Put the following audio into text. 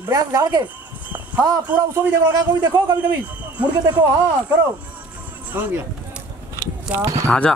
Break झाड़ के, हाँ पूरा उसको भी देखो, लड़का को भी देखो, कभी कभी मुड़ के देखो, हाँ करो। हो गया। आजा।